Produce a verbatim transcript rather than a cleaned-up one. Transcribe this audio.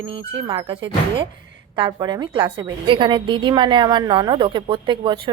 নিয়েছি মার কাছে দিয়ে তারপরে আমি ক্লাসে বেরিয়ে। এখানে দিদি মানে আমার ননদ, ওকে প্রত্যেক বছর।